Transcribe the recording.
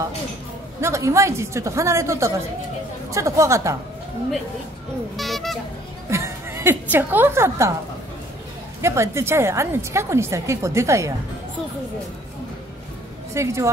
なんかいまいちちょっと離れとったから、ちょっと怖かった。うん、めっちゃ。めっちゃ怖かった。やっぱ、ちゃうやん、あんな近くにしたら結構でかいやん。そうそうそう。清吉は？